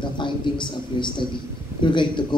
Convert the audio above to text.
The findings of your study. You're going to go.